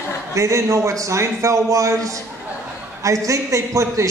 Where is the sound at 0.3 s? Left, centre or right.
Right.